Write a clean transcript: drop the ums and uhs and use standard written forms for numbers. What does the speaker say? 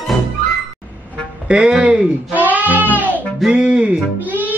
A. A. B. B.